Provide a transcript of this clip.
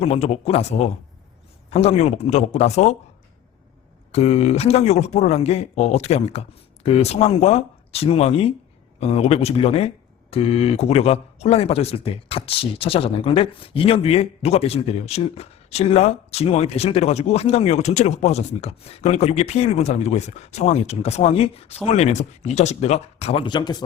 먼저 먹고 나서 한강유역을 먼저 먹고 나서 그 한강유역을 확보를 한 게 어떻게 합니까? 그 성왕과 진흥왕이 551년에 그 고구려가 혼란에 빠져 있을 때 같이 차지하잖아요. 그런데 2년 뒤에 누가 배신을 때려요? 신라 진흥왕이 배신을 때려가지고 한강유역을 전체를 확보하지 않습니까? 그러니까 여기에 피해를 입은 사람이 누구였어요? 성왕이었죠. 그러니까 성왕이 성을 내면서 이 자식 내가 가만두지 않겠어.